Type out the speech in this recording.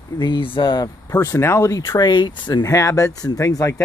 These personality traits and habits and things like that.